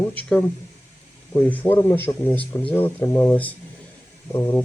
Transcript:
Ручка такої форми, щоб не скользила, трималась в.